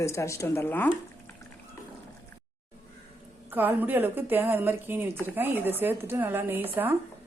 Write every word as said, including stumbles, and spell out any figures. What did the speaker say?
அரைச்சிட்டு வந்துடலாம். கால் முடி அளவுக்கு தேங்காய் இது மாதிரி கீனி வச்சுருக்கேன். இதை சேர்த்துட்டு நல்லா நெய்ஸாக.